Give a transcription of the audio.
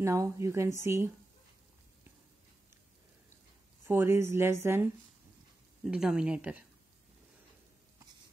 Now you can see 4 is less than denominator.